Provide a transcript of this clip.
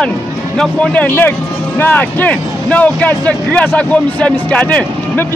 Nan Fondènèg, nan Aken, nan Okay, se gras a komisè Muscadin. Men.